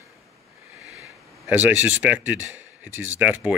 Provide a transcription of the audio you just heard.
As I suspected, it is that boy.